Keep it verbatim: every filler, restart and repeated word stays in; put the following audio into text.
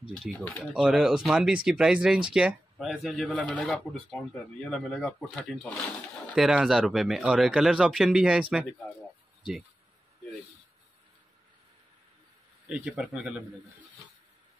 जी ठीक हो गया। और उस्मान भी इसकी प्राइस रेंज क्या है? प्राइस रेंज ये वाला मिलेगा आपको डिस्काउंट पर, ये वाला मिलेगा आपको थर्टीन थाउजेंड, तेरह हज़ार रुपये में। और कलर्स ऑप्शन भी है इसमें? दिखा रहा हूँ जी। ये देखिए, एक ये पर्पल कलर मिलेगा।